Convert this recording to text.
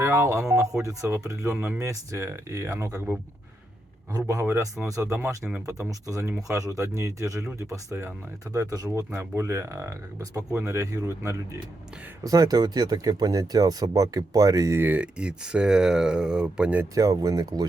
Ареал, оно находится в определенном месте, и оно как бы, грубо говоря, становится домашним, потому что за ним ухаживают одни и те же люди постоянно. И тогда это животное более как бы спокойно реагирует на людей. Знаєте, от є таке поняття собаки парії, і це поняття виникло.